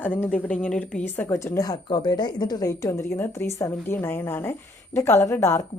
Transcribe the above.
അതിന് ഇവിടെ ഇങ്ങനെ ഒരു പീസൊക്കെ വെച്ചിട്ടുണ്ട് ഹക്കോബയുടെ. ഇതിന്റെ റേറ്റ് വന്നിരിക്കുന്നത് 379 ആണ്. ഇതിന്റെ കളറ് ഡാർക്ക്.